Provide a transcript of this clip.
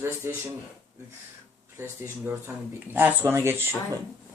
PlayStation 3, PlayStation 4 hani bir Artık ona geçiş yapalım. Aynen.